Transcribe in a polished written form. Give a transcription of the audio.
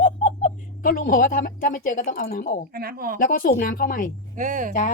ก็ลุงบอกว่าถ้าไม่เจอก็ต้องเอาน้ำออก เอาน้ำออก แล้วก็สูบน้ำเข้าใหม่ เออ จ้า